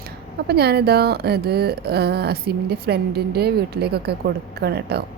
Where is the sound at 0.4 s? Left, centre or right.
Right.